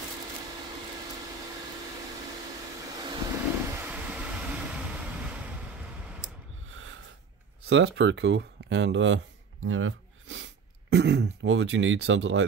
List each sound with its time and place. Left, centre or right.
3.0 s vehicle: centre
6.7 s snort: right
7.7 s speech: right